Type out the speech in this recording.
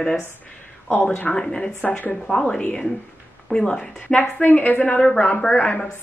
This all the time, and it's such good quality and we love it. Next thing is another romper. I'm